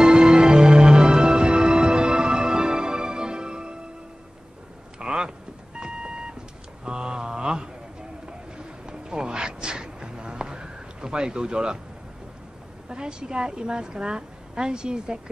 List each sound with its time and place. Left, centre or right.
0.0 s music: centre
4.9 s vehicle: right
5.8 s alarm clock: right
6.8 s a sound: right
12.8 s a woman's voice: right